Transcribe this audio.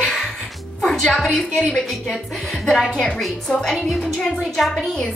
For Japanese candy making kits that I can't read. So if any of you can translate Japanese,